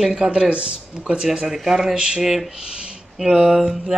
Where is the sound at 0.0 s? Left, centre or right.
Centre.